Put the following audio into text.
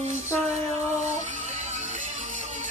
좋아요.